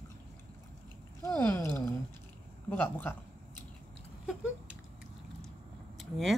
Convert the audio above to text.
Buka, buka. Ni.